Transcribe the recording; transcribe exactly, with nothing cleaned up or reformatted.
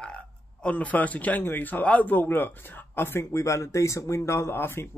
on the first of January. So overall, look, I think we've had a decent window. I think